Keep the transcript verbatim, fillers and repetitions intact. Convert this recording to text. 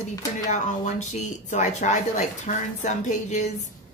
Be printed out on one sheet. So I tried to like turn some pages.